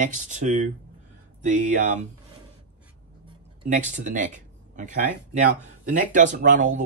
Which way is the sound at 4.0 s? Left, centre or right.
Right.